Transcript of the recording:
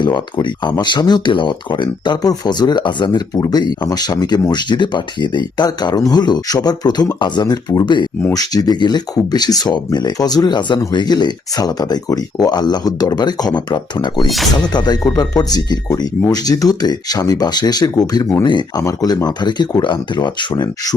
তেলাওয়াত করি, আমার স্বামীও তেলাওয়াত করেন। তারপর ফজরের আজানের পূর্বেই আমার স্বামীকে মসজিদে পাঠিয়ে দেই। তার কারণ হলো সবার প্রথম আজানের পূর্বে মসজিদে গেলে খুব বেশি সওয়াব মেলে। ফজরের আজান হয়ে গেলে সালাত আদায় করি ও আল্লাহর দরবারে ক্ষমা প্রার্থনা করি। সালাত আদায় করবার পর জিকির করি। মসজিদ হতে স্বামী বাসায় এসে গভীর মনে আমার কোলে মাথা রেখে কোরআন তেলাওয়াত শোনেন।